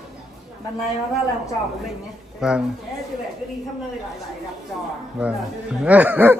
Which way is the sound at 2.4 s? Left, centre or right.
Centre.